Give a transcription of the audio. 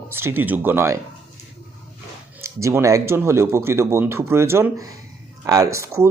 স্মৃতিযোগ্য নয়। জীবনে একজন হলেও প্রকৃত বন্ধু প্রয়োজন, আর স্কুল।